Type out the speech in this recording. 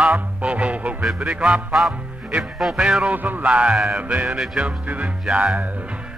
Hop, oh ho ho, clippity clop hop. If old Pinto's alive, then he jumps to the jive.